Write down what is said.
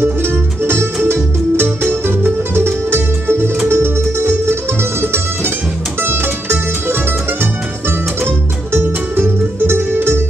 (no speech)